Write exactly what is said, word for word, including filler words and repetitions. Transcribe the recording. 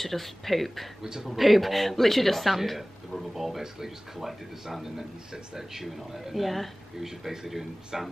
Just poop. We took a rubber Poop. Literally ball, didn't we, last just sand. year? The rubber ball basically just collected the sand, and then he sits there chewing on it, and then Yeah. he was just basically doing sand.